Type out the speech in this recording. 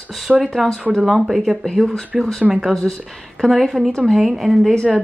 Sorry trouwens voor de lampen. Ik heb heel veel spiegels in mijn kast, dus ik kan er even niet omheen. En in deze